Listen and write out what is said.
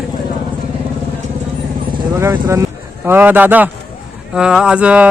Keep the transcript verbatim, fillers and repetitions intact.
हे बघा मित्रांनो. अं, दादा, अं, आज.